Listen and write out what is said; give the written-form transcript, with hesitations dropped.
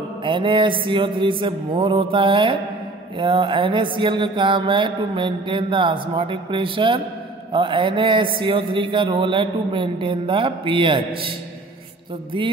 NaHCO3 से मोर होता है। NaCl का काम है to maintain the osmotic pressure और NaHCO3 का रोल है to maintain the pH। तो।